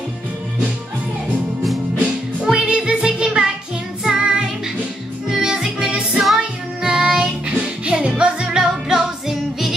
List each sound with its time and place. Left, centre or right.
2.4 s music: centre